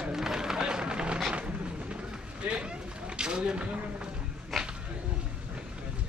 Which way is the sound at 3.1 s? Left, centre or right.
Right.